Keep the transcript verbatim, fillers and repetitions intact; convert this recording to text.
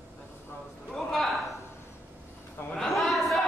Група!